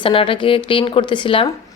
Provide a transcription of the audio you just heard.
বিছানাটাকে clean করতেছিলাম।